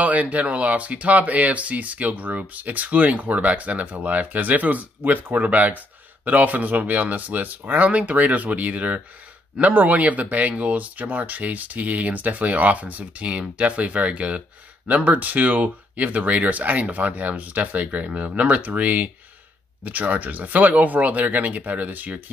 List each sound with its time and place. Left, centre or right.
0.0 s speech: right